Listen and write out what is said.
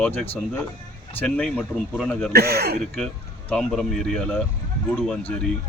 Projects வந்து சென்னை மற்றும் புறநகரில் இருக்குது. தாம்பரம் ஏரியாவில், கூடுவாஞ்சேரி,